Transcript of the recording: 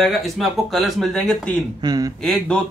इसमें आपको कलर्स मिल जाएंगे 3, 1 2।